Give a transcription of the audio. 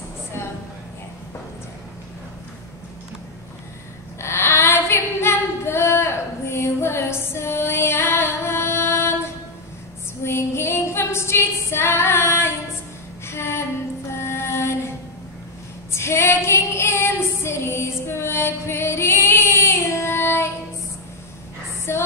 So, yeah. I remember we were so young, swinging from street signs, having fun, taking in the city's bright, pretty lights. So